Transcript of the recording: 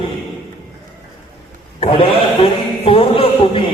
घड्याळ जरी चोरलं तुम्ही.